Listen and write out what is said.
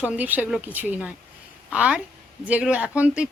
সন্দীপ সেগুলো কিছুই নয়। আর যেগুলো এখন তুই